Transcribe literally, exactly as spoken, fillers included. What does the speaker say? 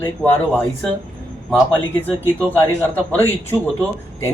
एक वारं व्हायचं महापालिकेचं की तो कार्यकर्ता परत इच्छुक होतो. त्यांनी.